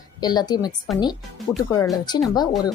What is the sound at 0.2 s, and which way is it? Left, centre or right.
Speech, centre.